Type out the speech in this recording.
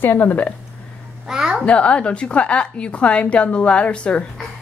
Stand on the bed. Wow. No, don't you climb. You climb down the ladder, sir.